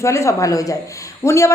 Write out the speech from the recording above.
ছোঁয়ালে সব ভালো হয়ে যায়। উনি আবার।